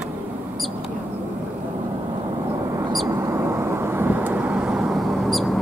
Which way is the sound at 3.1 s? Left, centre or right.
Right.